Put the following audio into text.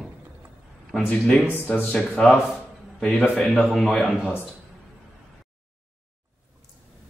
Man sieht links, dass sich der Graph bei jeder Veränderung neu anpasst.